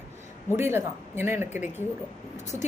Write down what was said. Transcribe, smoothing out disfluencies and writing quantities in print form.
முடியல தான். ஏன்னா எனக்கு இன்னைக்கு சுற்றி.